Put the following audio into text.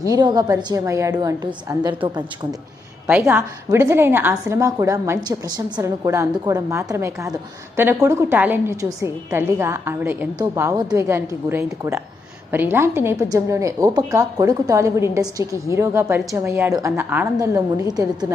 హీరోగా పరిచయం అయ్యాడు అంటూ అందరితో పంచుకుంది. పైగా విడుదలైన ఆ సినిమా కూడా మంచి ప్రశంసలను కూడా అందుకోవడం మాత్రమే కాదు, తన కొడుకు టాలెంట్ని చూసి తల్లిగా ఆవిడ ఎంతో భావోద్వేగానికి గురైంది కూడా. మరి ఇలాంటి నేపథ్యంలోనే ఓ పక్క కొడుకు టాలీవుడ్ ఇండస్ట్రీకి హీరోగా పరిచయం అయ్యాడు అన్న ఆనందంలో మునిగి తేలుతున్న.